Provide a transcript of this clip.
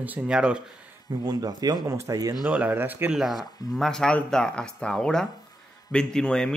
Enseñaros mi puntuación, cómo está yendo. La verdad es que es la más alta hasta ahora, 29.000.